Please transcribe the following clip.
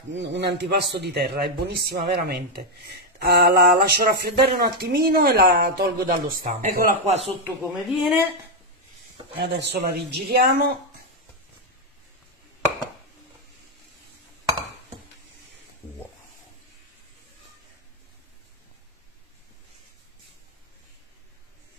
Un antipasto di terra, è buonissima veramente. La lascio raffreddare un attimino e la tolgo dallo stampo. Eccola qua sotto come viene. E adesso la rigiriamo. Wow.